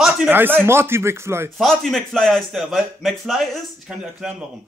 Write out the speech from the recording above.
Marty Er heißt McFly. Marty McFly. Fatih McFly heißt der, weil McFly ist, ich kann dir erklären, warum.